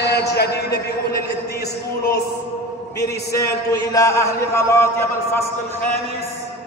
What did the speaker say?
جديدة بيقول القديس بولس برسالته إلى أهل غلاطيا بالفصل الخامس.